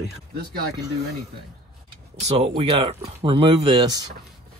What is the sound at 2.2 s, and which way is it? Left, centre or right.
Speech, right.